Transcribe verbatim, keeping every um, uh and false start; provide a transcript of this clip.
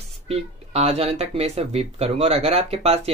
Speed आ जाने तक मैं इसे व्हिप करूंगा। और अगर आपके पास ये